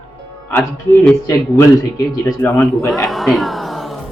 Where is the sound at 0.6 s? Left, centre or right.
Centre.